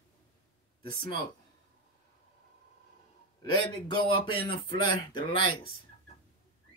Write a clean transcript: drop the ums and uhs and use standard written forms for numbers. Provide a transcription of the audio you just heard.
The smoke. Let it go up in the flare, the lights.